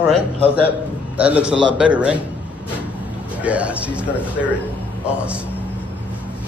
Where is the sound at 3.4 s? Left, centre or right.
Centre.